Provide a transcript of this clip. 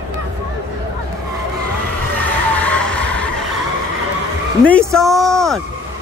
Nissan!